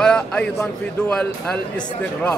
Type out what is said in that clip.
وأيضا في دول الاستغراب.